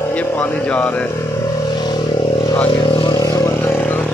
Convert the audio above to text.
ये पानी जा रहा है आगे समंदर की तरफ।